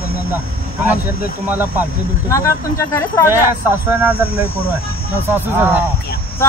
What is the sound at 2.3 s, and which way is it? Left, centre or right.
Speech, centre.